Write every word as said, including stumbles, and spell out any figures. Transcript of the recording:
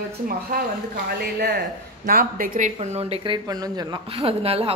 வச்சு மகா வந்து காலையில் நான் டெக்கரேட் பண்ணணும் டெக்கரேட் பண்ணணும்னு சொன்னான். அதனால.